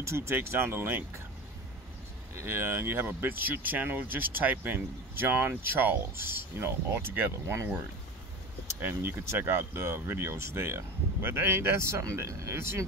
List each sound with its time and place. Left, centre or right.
0.0 s speech: right
2.3 s speech: right
8.8 s speech: right